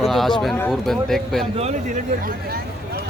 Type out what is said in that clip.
আসবেন, ঘুরবেন, দেখবেন।